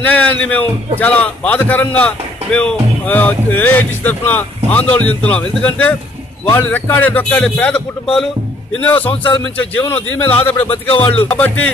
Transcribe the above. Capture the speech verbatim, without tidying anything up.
అన్యాయాన్ని మేము చాలా బాధాకరంగా మేము ఏఐటీసీ తరఫున ఆందోళన చెందుతున్నాం. ఎందుకంటే వాళ్ళు రెక్కాడే డొక్కాడే పేద కుటుంబాలు, ఎన్నో సంవత్సరాల నుంచి జీవనం దీని మీద ఆధారపడి బతికే వాళ్ళు. కాబట్టి.